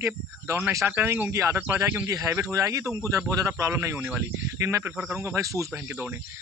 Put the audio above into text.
दौड़ना स्टार्ट करेंगे, उनकी आदत पड़ जाएगी, उनकी हैबिट हो जाएगी, तो उनको जब बहुत ज़्यादा प्रॉब्लम नहीं होने वाली। लेकिन मैं प्रेफर करूँगा भाई शूज़ पहन के दौड़ें।